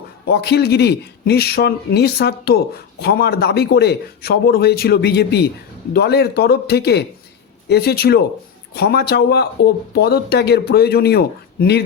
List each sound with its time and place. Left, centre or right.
0.3 s speech: left